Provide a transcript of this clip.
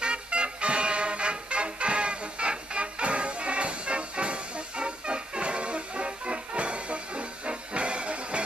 (no speech)